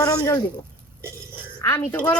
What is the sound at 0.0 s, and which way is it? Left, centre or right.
Speech, centre.